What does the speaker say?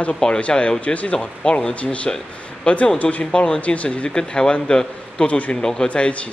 所保留下来，我觉得是一种包容的精神。而这种族群包容的精神，其实跟台湾的多族群融合在一起。